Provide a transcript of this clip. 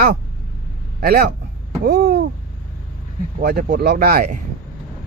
เอา ได้แล้วโอ้ กว่าจะปลดล็อกได้